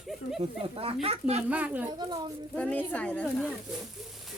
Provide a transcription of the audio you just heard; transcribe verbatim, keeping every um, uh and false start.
เหมือนมากเลย ก็นี่ใส่แล้ว เนี่ย